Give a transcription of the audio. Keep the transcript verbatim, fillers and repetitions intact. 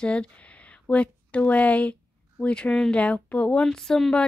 With the way we turned out, but once somebody.